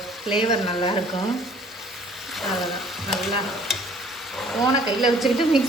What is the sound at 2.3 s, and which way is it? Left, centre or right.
Stir, centre.